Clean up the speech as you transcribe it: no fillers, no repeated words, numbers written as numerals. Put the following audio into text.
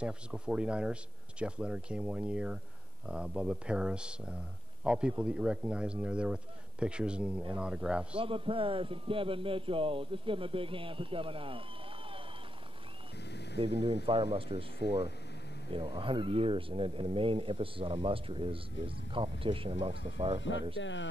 San Francisco 49ers. Jeff Leonard came one year, Bubba Paris, all people that you recognize, and they're there with pictures and autographs. Bubba Paris and Kevin Mitchell, just give them a big hand for coming out. They've been doing fire musters for, 100 years, and the main emphasis on a muster is competition amongst the firefighters.